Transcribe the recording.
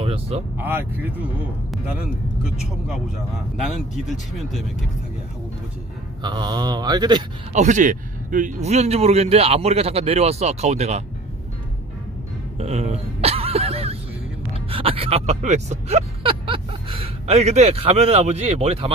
오셨어? 아, 그래도 나는 그 처음 가보잖아. 나는 니들 체면 때문에 깨끗하게 하고 온 거지. 아, 아니 근데 아버지 그 우연인지 모르겠는데 앞머리가 잠깐 내려왔어, 가운데가. 응. 가발을 써야 되겠나? 아, 가발을 왜 써? 아니 근데 가면은 아버지 머리 다.